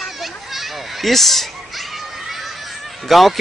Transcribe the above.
इस गांव की।